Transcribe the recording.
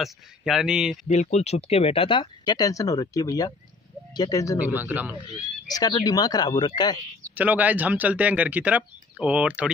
यानी बिल्कुल छुप के बैठा था। क्या टेंशन हो रखी है भैया, क्या टेंशन हो रखी है? इसका तो दिमाग खराब हो रखा है। चलो गाइज हम चलते हैं घर की तरफ और थोड़ी।